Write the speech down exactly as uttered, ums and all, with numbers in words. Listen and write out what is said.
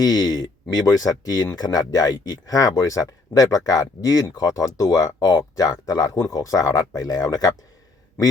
ที่มีบริษัทจีนขนาดใหญ่อีก ห้า บริษัทได้ประกาศยื่นขอถอนตัวออกจากตลาดหุ้นของสหรัฐไปแล้วนะครับ